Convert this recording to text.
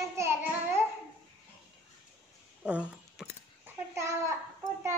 ആ.